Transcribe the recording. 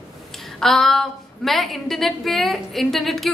मैं इंटरनेट के।